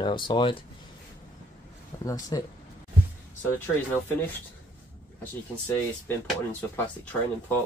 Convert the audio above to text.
Outside, and that's it. So the tree is now finished. As you can see, it's been put into a plastic training pot.